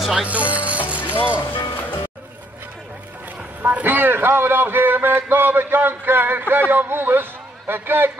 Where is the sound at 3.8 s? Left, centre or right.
Right.